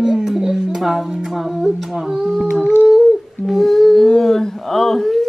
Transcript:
Oh.